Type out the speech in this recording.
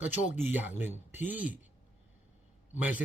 ก็โชคดีอย่างหนึ่งที่ แมนซิ